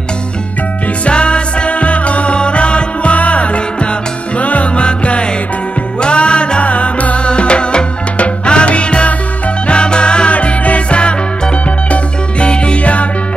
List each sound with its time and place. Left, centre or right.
1.0 s music: left